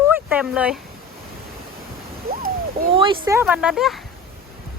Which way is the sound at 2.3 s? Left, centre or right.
Right.